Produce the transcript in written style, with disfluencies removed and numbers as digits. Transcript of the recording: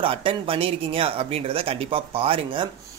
Attend பண்ணியிருக்கீங்க அப்படின்றத கண்டிப்பாக பாருங்கள்.